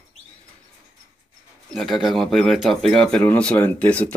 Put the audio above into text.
La caca, como podéis ver, estaba pegada, pero no solamente eso,